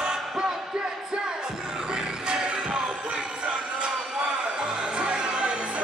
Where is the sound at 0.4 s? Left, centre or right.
Centre.